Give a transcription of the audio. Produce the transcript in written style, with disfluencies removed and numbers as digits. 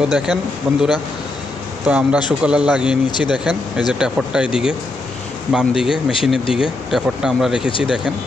তো দেখেন বন্ধুরা, তো আমরা সুকলার লাগিয়ে নিয়েছি। দেখেন এই যে ট্যাপরটা এদিকে বাম দিকে মেশিনের দিকে ট্যাপরটা আমরা রেখেছি। দেখেন।